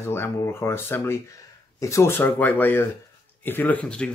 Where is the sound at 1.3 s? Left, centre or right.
Left.